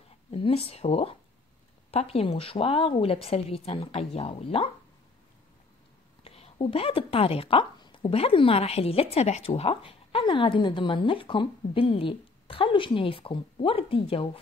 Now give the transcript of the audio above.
مسحوه papier mouchoir ولا ب serviette نقية ولا. وبهذه الطريقة وبهذه المراحل اللي اتبعتوها أنا غادي نضمن لكم باللي تخلوا شنايفكم وردية.